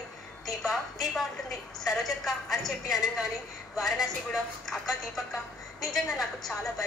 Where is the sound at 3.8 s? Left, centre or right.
Centre.